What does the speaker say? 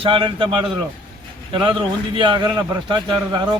ಆಡಳಿತ ಮಾಡಿದ್ರು. ಏನಾದರೂ ಹೊಂದಿದೆಯಾ ಹಗರಣ, ಭ್ರಷ್ಟಾಚಾರದ ಆರೋಪ?